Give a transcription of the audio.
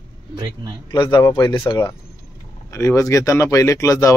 Break नाही. Clutch दाबा पहिले सगळा. रिव्हर्स घेताना पहिले क्लच दाबा.